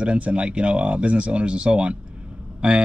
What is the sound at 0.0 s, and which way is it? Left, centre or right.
Speech, right.